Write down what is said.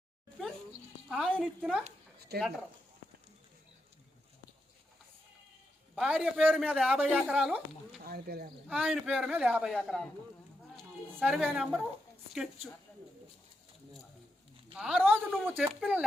ఆయన ఇచ్చిన లెటర్. భార్య పేరు మీద 50 ఎకరాలు, ఆయన పేరు మీద 50 ఎకరాలు, survey number sketch. ఆ రోజు నువ్వు చెప్పిన.